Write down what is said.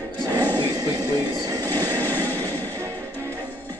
Please, please, please.